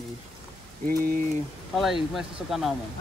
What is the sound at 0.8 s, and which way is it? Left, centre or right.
Speech, right.